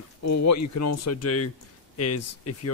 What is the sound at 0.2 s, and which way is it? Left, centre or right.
Speech, left.